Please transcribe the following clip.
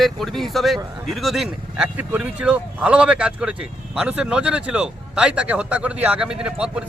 কর্মী হিসাবে দীর্ঘদিন অ্যাক্টিভ কর্মী ছিল, ভালোভাবে কাজ করেছে, মানুষের নজরে ছিল, তাই তাকে হত্যা করে দিয়ে আগামী দিনে পথ।